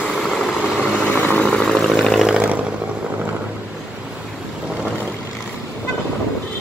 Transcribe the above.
(no speech)